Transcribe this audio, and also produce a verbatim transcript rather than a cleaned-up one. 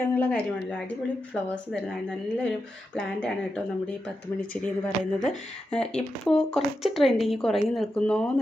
എന്നുള്ള കാര്യമാണല്ലോ. അടിപൊളി ഫ്ലവേഴ്സ് തരുന്നതാണ്, നല്ലൊരു പ്ലാന്റാണ് കേട്ടോ നമ്മുടെ ഈ പത്ത് മണിച്ചെടി എന്ന് പറയുന്നത്. ഇപ്പോൾ കുറച്ച് ട്രെൻഡിങ് കുറഞ്ഞു നിൽക്കുന്നോ.